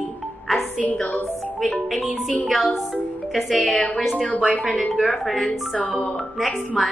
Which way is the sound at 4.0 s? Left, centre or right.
Centre.